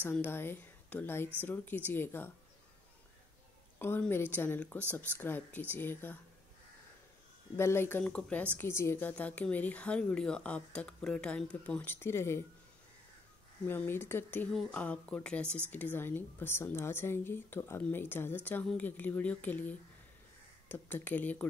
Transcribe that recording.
पसंद आए तो लाइक ज़रूर कीजिएगा और मेरे चैनल को सब्सक्राइब कीजिएगा, बेल आइकन को प्रेस कीजिएगा ताकि मेरी हर वीडियो आप तक पूरे टाइम पे पहुंचती रहे। मैं उम्मीद करती हूँ आपको ड्रेसेस की डिज़ाइनिंग पसंद आ जाएंगी। तो अब मैं इजाज़त चाहूँगी अगली वीडियो के लिए, तब तक के लिए गुड।